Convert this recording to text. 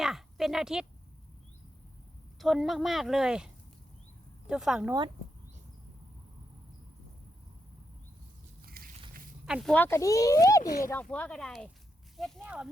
เป็นอาทิตย์ ทนมากๆ เลย ดูฝั่งโน้น อันผัวก็ดีดีดอก ผัวก็ได้ เฮ็ดแนวอำ